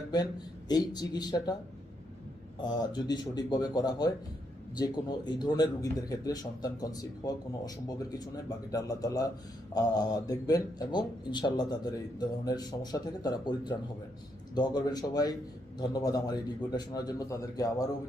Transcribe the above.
রাখবেন, এই চিকিৎসাটা যদি সঠিকভাবে করা হয়, যে কোনো এই ধরনের রোগীদের ক্ষেত্রে সন্তান কনসিভ হওয়া কোনো অসম্ভবের কিছু নয়। বাকিটা আল্লাহ তাআলা দেখবেন এবং ইনশাল্লাহ তাদের এই ধরনের সমস্যা থেকে তারা পরিত্রাণ হবেন। দোয়া করবেন সবাই। ধন্যবাদ আমার এই রিভিউটা শোনার জন্য। তাদেরকে আবারও।